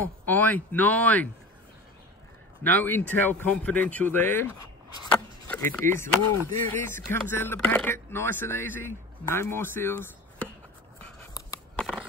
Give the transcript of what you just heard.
i9. No Intel Confidential there. It is, oh, there it is. It comes out of the packet, nice and easy. No more seals.